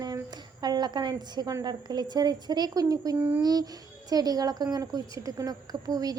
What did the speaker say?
വെള്ളമൊക്കെ നനച്ച് കൊണ്ടുനടക്കൽ. ചെറിയ ചെറിയ കുഞ്ഞു കുഞ്ഞി ചെടികളൊക്കെ ഇങ്ങനെ കുഴിച്ചിട്ടിരിക്കണൊക്കെ പൂ.